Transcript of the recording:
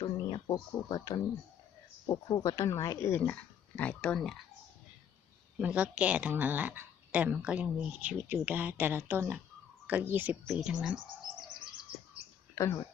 ต้นนี้ปลูกคู่กับต้นไม้อื่นน่ะ หลายต้นเนี่ย มันก็แก่ทั้งนั้นแหละ แต่มันก็ยังมีชีวิตอยู่ได้ แต่ละต้นน่ะ ก็20 ปีทั้งนั้น ต้นหัว